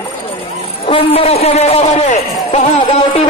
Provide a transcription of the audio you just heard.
सुंदर अशा वेगामध्ये पहा गावठी.